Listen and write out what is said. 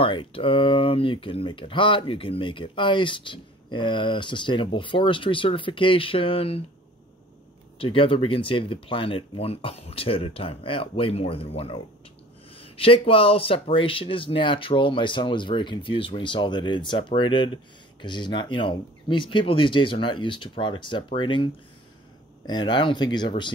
All right, you can make it hot, you can make it iced. Sustainable forestry certification. Together we can save the planet one oat at a time. Yeah, way more than one oat. Shake well, separation is natural. My son was very confused when he saw that it had separated because he's not, you know, people these days are not used to products separating. And I don't think he's ever seen